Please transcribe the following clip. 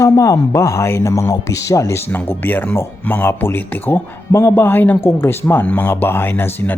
Kasama ang bahay ng mga opisyalis ng gobyerno, mga politiko, mga bahay ng congressman, mga bahay ng senador.